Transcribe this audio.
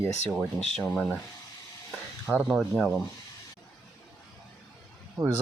Сьогоднішня у мене. Гарного дня вам. Ну і